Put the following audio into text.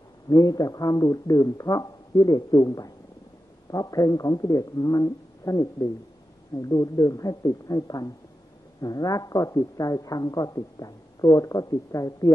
มีแต่ความดูดดื่มเพราะกิเลสจูงไป เพราะเพลงของกิเลสมันสนิทดี ดูดดื่มให้ติดให้พัน รักก็ติดใจชังก็ติดใจโกรธก็ติดใจเกลียด